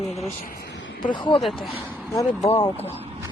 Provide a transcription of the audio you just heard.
Друзі, приходите на рибалку.